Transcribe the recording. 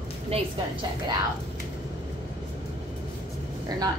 Nate's gonna check it out. Or not.